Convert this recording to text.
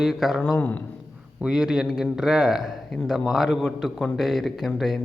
கரணம் உயிர் என்கின்ற இந்த மாறுபட்டு கொண்டே இருக்கின்ற.